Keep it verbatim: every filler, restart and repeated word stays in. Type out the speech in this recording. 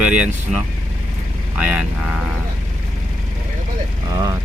Experience, no? Ayan, ah. Oh,